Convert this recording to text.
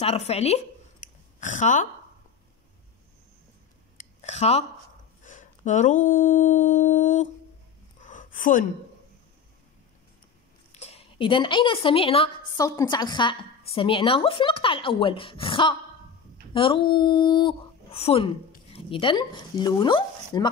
نتعرف عليه. خ، خ، رو، فن. إذا أين سمعنا الصوت نتاع الخاء؟ سمعناه في المقطع الأول، خ، رو، فن. إذا لونه.